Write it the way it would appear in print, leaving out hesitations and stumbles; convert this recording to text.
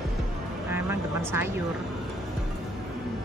Nah, emang demen sayur.